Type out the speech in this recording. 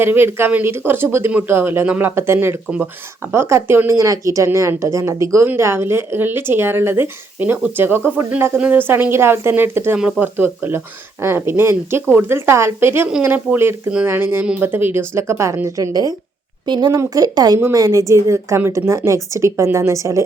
ചിരവി എടുക്കാൻ വേണ്ടിയിട്ട് കുറച്ച് ബുദ്ധിമുട്ടാവുമല്ലോ നമ്മളപ്പം തന്നെ എടുക്കുമ്പോൾ. അപ്പോൾ കത്തി കൊണ്ട് ഇങ്ങനെ ആക്കിയിട്ട് തന്നെയാണ് കേട്ടോ ഞാൻ അധികവും രാവിലെകളിൽ ചെയ്യാറുള്ളത്. പിന്നെ ഉച്ചക്കൊക്കെ ഫുഡ് ഉണ്ടാക്കുന്ന ദിവസമാണെങ്കിൽ രാവിലെ തന്നെ എടുത്തിട്ട് നമ്മൾ പുറത്ത് വെക്കുമല്ലോ. പിന്നെ എനിക്ക് കൂടുതൽ താല്പര്യം ഇങ്ങനെ പൂളി എടുക്കുന്നതാണ്, ഞാൻ മുമ്പത്തെ വീഡിയോസിലൊക്കെ പറഞ്ഞിട്ടുണ്ട്. പിന്നെ നമുക്ക് ടൈം മാനേജ് ചെയ്ത് വെക്കാൻ പറ്റുന്ന നെക്സ്റ്റ് ടിപ്പ് എന്താണെന്ന് വെച്ചാൽ,